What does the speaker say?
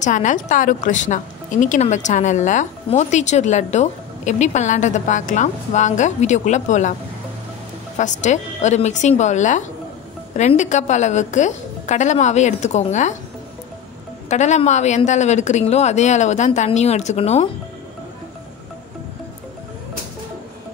Channel தாரு கிருஷ்ணா. இன்றைக்கி நம்ம சேனலில் மோத்திச்சூர் லட்டு எப்படி பண்ணலான்றதை பார்க்கலாம். வாங்க வீடியோக்குள்ளே போகலாம். ஃபஸ்ட்டு ஒரு மிக்சிங் பவுலில் 2 கப் அளவுக்கு கடலை மாவே எடுத்துக்கோங்க. கடலை மாவு எந்த அளவு எடுக்கிறீங்களோ அதே அளவு தான் தண்ணியும் எடுத்துக்கணும்.